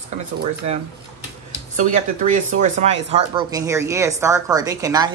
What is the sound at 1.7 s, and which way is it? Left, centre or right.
Speech, right.